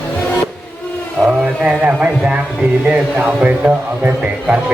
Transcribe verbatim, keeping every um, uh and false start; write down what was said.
เออแน่ๆไม่สร้างสี่เล่มนะเอาไปเถอะเอาไปแบ่งกัน